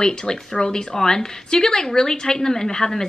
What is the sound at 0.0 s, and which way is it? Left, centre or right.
Speech, left.